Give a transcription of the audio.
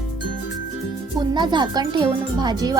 पुन्हा झाकण ठेवून भाजी.